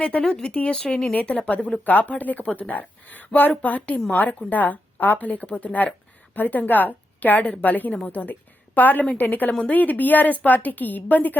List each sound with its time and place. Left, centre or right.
0.0 s a woman's voice: left
1.1 s a woman's voice: left